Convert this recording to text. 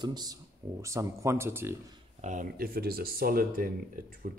Or some quantity. If it is a solid, then it would